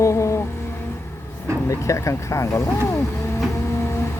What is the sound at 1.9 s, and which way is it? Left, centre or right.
Speech, left.